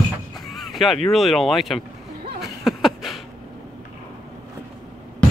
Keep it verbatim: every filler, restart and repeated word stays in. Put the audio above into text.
God, you really don't like him.